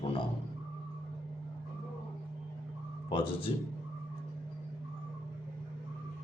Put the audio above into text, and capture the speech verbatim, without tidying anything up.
Pronoun. Possessive.